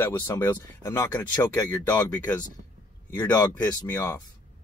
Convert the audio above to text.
With somebody else. I'm not going to choke out your dog because your dog pissed me off.